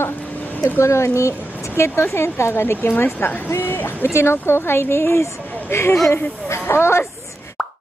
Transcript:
ところにチケットセンターができました。うちの後輩です。おーす。